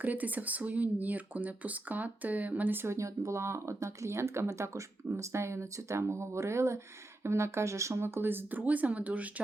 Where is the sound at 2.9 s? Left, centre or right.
Right.